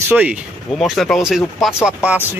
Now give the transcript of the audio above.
Isso aí, vou mostrando para vocês o passo a passo.